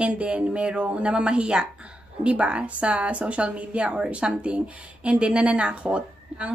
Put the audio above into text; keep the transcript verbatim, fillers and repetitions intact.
And then, merong namamahiya, 'di ba, sa social media or something. And then, nananakot. Ang